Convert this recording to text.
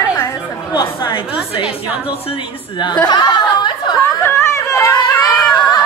哇塞，这谁喜欢都吃零食啊？好可爱的。